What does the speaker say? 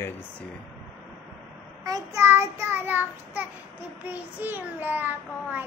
Isi.